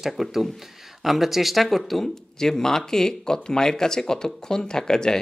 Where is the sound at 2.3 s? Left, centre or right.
Centre.